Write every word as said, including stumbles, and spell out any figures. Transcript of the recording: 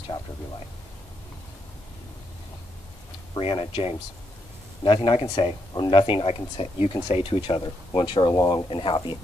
Chapter of your life. Brianna, James, nothing I can say or nothing I can say you can say to each other will ensure a long and happy.